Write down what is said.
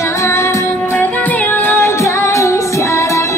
人来甲了解，啥人。